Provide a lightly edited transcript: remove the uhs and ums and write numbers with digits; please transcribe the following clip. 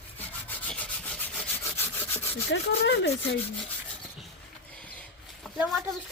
क्या कर रहे हैं साइड में?